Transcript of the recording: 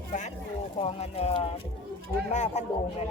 บ้านกูของอัน บุญมาพันดวงนั่น